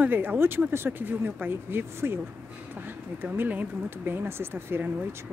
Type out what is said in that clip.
A última pessoa que viu meu pai vivo fui eu, tá? Então eu me lembro muito bem, na sexta-feira à noite,